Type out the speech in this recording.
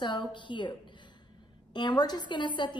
So cute. And we're just gonna set the